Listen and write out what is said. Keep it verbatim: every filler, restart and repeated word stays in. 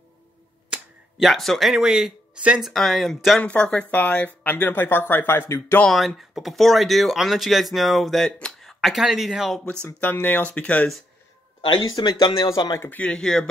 Yeah, so anyway, since I am done with Far Cry five, I'm gonna play Far Cry five New Dawn. But before I do, I'm gonna let you guys know that I kinda need help with some thumbnails because I used to make thumbnails on my computer here,